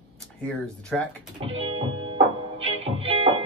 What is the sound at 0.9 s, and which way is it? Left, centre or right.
Speech, centre.